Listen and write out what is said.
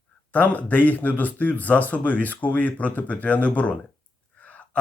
Там, де їх не достають засоби військової протиповітряної оборони.